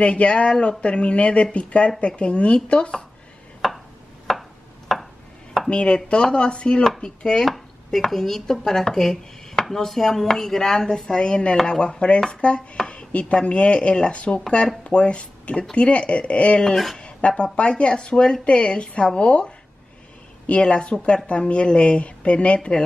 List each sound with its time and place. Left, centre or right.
0.0 s speech: left
3.6 s a sound: centre
5.7 s speech: left
7.4 s speech: centre; by 16.6 s left
16.7 s speech: centre
17.4 s speech: left